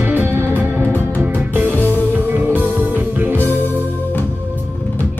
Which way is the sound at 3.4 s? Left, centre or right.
Left.